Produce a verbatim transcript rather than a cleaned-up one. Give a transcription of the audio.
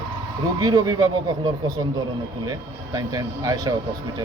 রোগীর অভিভাবক সকলের পছন্দর অনুকূলে তাই তাই আয়সা হসপিটাল।